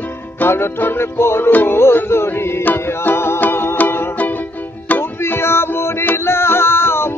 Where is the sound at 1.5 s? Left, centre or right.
Left.